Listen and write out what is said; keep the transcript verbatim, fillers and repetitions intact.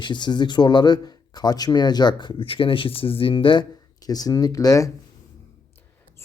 Eşitsizlik soruları kaçmayacak. Üçgen eşitsizliğinde kesinlikle.